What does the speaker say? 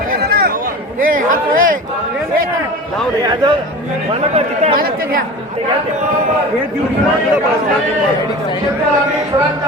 ए, हात, ए, ए, मालक ते घ्या.